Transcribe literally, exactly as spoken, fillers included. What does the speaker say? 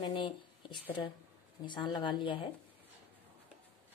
मैंने इस तरह निशान लगा लिया है।